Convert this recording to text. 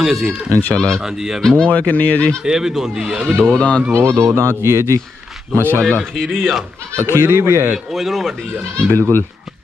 इंशाल्लाह। हाँ जी। मुंह है कितनी है जी? ये भी दोंदी है। दो दांत वो, दो दांत ये जी, माशाल्लाह। खीरी आ। खीरी भी है। वो इधरों वड्डी आ। बिल्कुल।